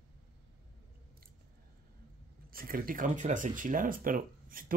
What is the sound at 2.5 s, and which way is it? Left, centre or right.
Speech, right.